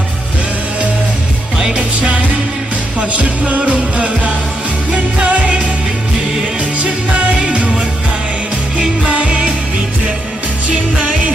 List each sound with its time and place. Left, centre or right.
1.7 s music: right
3.0 s music: right
6.8 s music: right
9.0 s music: right
10.7 s music: right